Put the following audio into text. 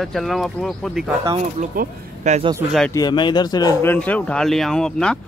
चल रहा हूँ, आप लोगों को दिखाता हूँ आप लोग को कैसा सोसाइटी है। मैं इधर से रेस्टोरेंट से उठा लिया हूँ अपना।